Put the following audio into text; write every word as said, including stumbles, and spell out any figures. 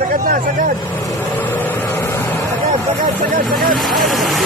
Sagad na, sagad. Sagad, sagad, sagad, sagad.